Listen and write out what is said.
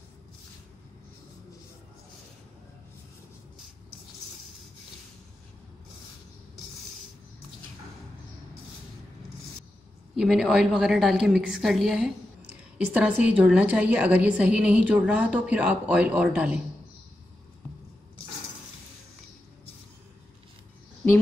ये मैंने ऑयल वगैरह डाल के मिक्स कर लिया है। इस तरह से ये जुड़ना चाहिए। अगर ये सही नहीं जुड़ रहा तो फिर आप ऑयल और डालें। नीम।